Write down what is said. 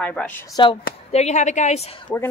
Brush. So there you have it, guys. We're gonna